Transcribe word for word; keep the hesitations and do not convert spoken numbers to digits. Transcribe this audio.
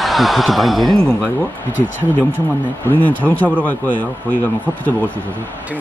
그렇게 많이 내리는 건가 이거? 밑에 차들이 엄청 많네. 우리는 자동차 보러 갈 거예요. 거기 가면 커피도 먹을 수 있어서. 지금.